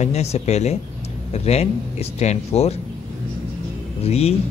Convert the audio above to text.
समझने से पहले RAN stand for.